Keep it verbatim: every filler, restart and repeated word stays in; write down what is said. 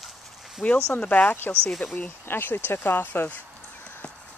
Wheels on the back, you'll see that we actually took off of